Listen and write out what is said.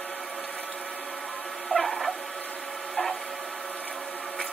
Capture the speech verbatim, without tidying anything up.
(no speech)